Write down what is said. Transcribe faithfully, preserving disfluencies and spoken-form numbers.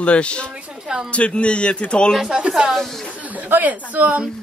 Ålders. Typ nio till tolv. Okej, så.